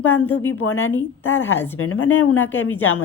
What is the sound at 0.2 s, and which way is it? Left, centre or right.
A woman's voice, left.